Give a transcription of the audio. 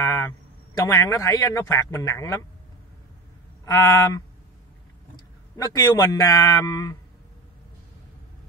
Công an nó thấy nó phạt mình nặng lắm. Nó kêu mình.